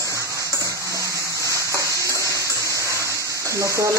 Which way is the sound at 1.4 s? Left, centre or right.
Right.